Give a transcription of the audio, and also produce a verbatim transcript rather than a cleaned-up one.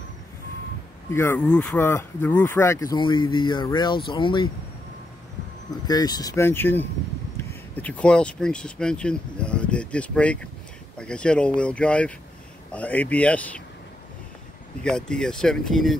You got roof, uh, the roof rack is only the uh, rails only. Okay, suspension. It's a coil spring suspension, uh, the disc brake. Like I said, all-wheel drive, uh, A B S. You got the uh, seventeen inch.